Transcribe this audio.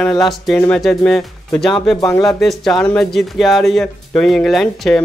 Last 10 matches में। तो जहाँ पे बांग्लादेश 4 मैच जीत के आ रही है तो इंग्लैंड 6।